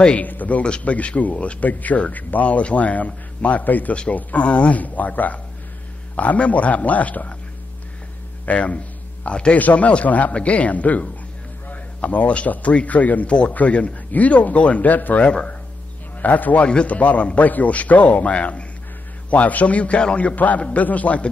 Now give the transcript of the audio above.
Faith to build this big school, this big church, buy all this land, my faith just goes like that. I remember what happened last time. And I'll tell you something else going to happen again, too. I mean, all this stuff, 3 trillion, 4 trillion. You don't go in debt forever. After a while, you hit the bottom and break your skull, man. Why, if some of you cat on your private business like the